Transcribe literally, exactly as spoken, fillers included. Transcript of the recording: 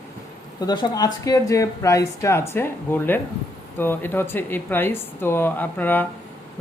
তো দর্শক, আজকের যে প্রাইসটা আছে গোল্ডের, তো এটা হচ্ছে এই প্রাইস। তো আপনারা।